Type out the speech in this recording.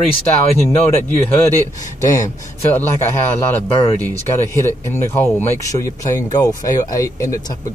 Freestyle, and you know that you heard it. Damn, felt like I had a lot of birdies. Gotta hit it in the hole. Make sure you're playing golf. AOA in the type of.